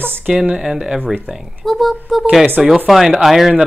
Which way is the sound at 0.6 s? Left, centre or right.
Centre.